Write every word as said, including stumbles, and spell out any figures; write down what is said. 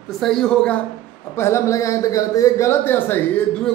तो सही होगा, और पहला में लगाएंगे तो गलत है। ये गलत या सही, ये दो।